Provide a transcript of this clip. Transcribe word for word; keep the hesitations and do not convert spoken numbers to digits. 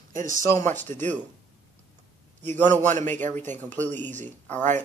It is so much to do. You're gonna wanna make everything completely easy, all right?